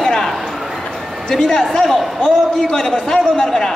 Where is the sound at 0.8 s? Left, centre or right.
Centre.